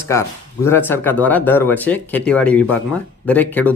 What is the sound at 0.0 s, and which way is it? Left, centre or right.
Speech, centre.